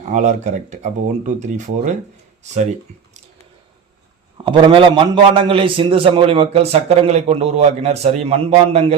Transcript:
All are correct. அப்போ 1 2 3 4 சரி. அப்புறமேல மண்பாண்டங்களை சிந்து சமவெளி மக்கள் சக்கரங்களை கொண்டு உருவாக்கினர். சரி. மண்பாண்டங்கள்